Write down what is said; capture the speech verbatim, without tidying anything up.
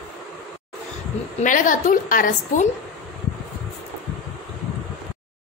மிளகாத்தூள் அரை ஸ்பூன்.